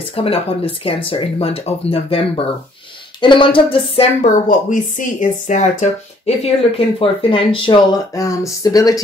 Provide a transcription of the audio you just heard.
It's coming up on this Cancer in the month of November. In the month of December, what we see is that if you're looking for financial stability,